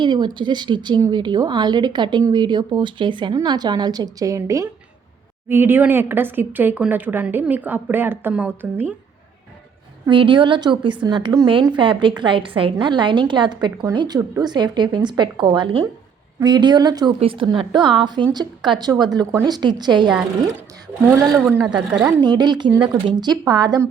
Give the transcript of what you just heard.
ఇది వచ్చేసి stitching video. Already cutting video post చేశాను, నా ఛానల్ చెక్ చేయండి. వీడియోని ఎక్కడ స్కిప్ చేయకుండా చూడండి, మీకు అప్పుడే అర్థమవుతుంది. వీడియోలో చూపిస్తున్నట్లు main fabric right సైడ్న లైనింగ్ క్లాత్ పెట్టుకొని చుట్టూ సేఫ్టీ పిన్స్ పెట్టుకోవాలి. వీడియోలో చూపిస్తున్నట్టు హాఫ్ ఇంచ్ ఖర్చు వదులుకొని స్టిచ్ చేయాలి. మూలలు ఉన్న దగ్గర నీడిల్ కిందకు దించి పాదం.